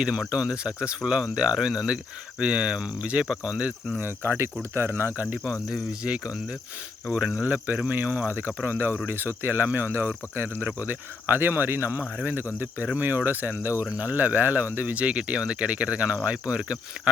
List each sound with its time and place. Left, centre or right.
0.0 s speech: centre
4.0 s speech: right
5.7 s speech: centre
7.4 s speech: right
15.0 s speech: right